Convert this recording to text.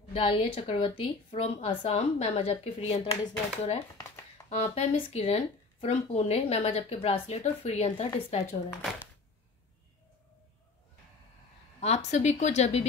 Daliya Chakraborty from Assam, ma'am आज आपके free यंत्रा डिस्पैच हो रहा है। आप है miss Kiran from Pune, ma'am आज आपके ब्रासलेट और फ्री यंत्रा डिस्पैच हो रहा है। आप सभी को जब भी।